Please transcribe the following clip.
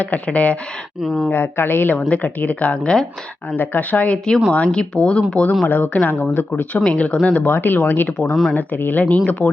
கட்டட கலையில் வந்து கட்டியிருக்காங்க. அந்த கஷாயத்தையும் வாங்கி போதும் போதும் அளவுக்கு நாங்கள் வந்து குடித்தோம். எங்களுக்கு வந்து அந்த பாட்டில் வாங்கிட்டு போகணும்னு தெரியல. நீங்கள்.